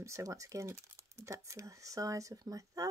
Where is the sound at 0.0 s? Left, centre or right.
Right.